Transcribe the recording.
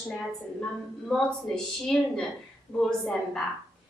Schmerzen. Mam mocny, silny ból zęba.